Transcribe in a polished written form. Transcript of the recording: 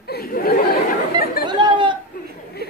बोलावं.